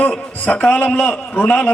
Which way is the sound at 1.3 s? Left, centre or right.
Left.